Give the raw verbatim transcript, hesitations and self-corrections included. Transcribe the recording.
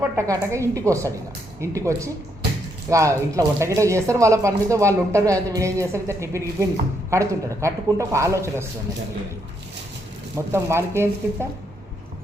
టకాటక ఇంటికి వస్తాడు. ఇక ఇంటికి వచ్చి ఇక ఇంట్లో వంట గిట్ట చేస్తారు, వాళ్ళ పని మీద వాళ్ళు ఉంటారు. అయితే వీడు ఏం చేస్తారు, ఇంత టిఫిన్ గిఫిన్ కడుతుంటాడు. కట్టుకుంటే ఒక ఆలోచన వస్తుంది, మొత్తం వాళ్ళకి ఎందుకు ఇంత?